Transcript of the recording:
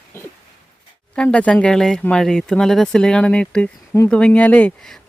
കണ്ട ചങ്കളെ, മഴയത്ത് നല്ല രസമില്ലേ കാണാനായിട്ട്. എന്ത് ഭംഗിയാലേ.